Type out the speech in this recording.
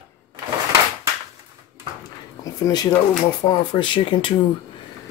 Gonna finish it up with my farm fresh chicken too.